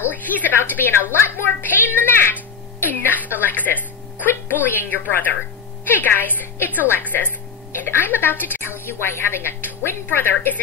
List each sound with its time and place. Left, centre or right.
0.1 s a woman's voice: left